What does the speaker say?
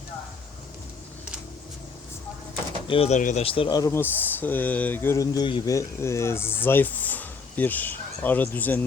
Evet arkadaşlar, arımız göründüğü gibi zayıf bir arı düzeni.